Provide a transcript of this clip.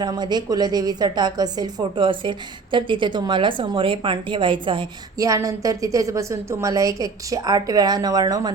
घरामध्ये कुलदेवीचा टाक असेल, फोटो असेल तर तिथे तुम्हाला समोर हे पान ठेवायचं आहे. यानंतर तिथेच बसून तुम्हाला 108 वेळा नवार्णव.